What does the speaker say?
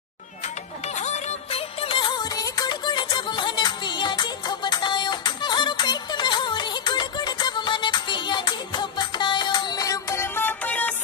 मारो पेट में हो रही गुड़गुड़ जब मैंने पिया जी को बतायो, मारो पेट में हो रही गुड़गुड़ जब मैंने पिया जी को बतायो। मेरो बलमा।